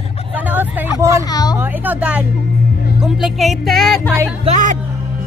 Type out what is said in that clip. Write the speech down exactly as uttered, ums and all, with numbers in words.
Sana all stable. Oh, ikaw, Dan. Complicated, my God.